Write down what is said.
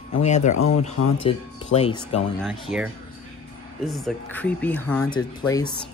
And we have their own haunted place going on here. This is a creepy haunted place.